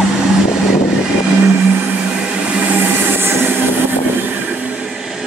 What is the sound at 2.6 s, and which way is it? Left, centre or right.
Vehicle, right.